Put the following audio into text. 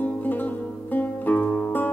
(no speech)